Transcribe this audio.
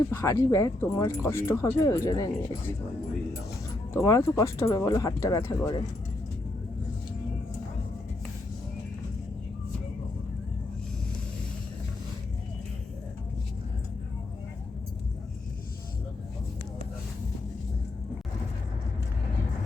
ভারী ব্যাগ, তোমার কষ্ট হবে, ওই জন্য নিয়েছি। তোমারও তো কষ্ট হবে বলো, হাতটা ব্যথা করে।